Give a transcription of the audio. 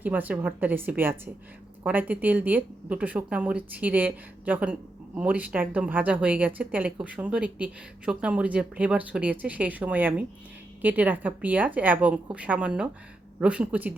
মাছের ভর্তা রেসিপি আছে। কড়াইতে তেল দিয়ে দুটো শুকনা মরিচ ছিঁড়ে যখন মরিচটা একদম ভাজা হয়ে গেছে, তেলে খুব সুন্দর একটি শুকনা মরিচের ফ্লেভার ছড়িয়েছে, সেই সময় আমি কেটে রাখা পেঁয়াজ এবং খুব সামান্য রসুন কুচি।